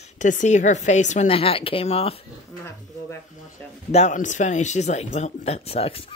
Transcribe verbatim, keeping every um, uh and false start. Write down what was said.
To see her face when the hat came off. I'm gonna have to go back and watch that one. That one's funny. She's like, well, that sucks.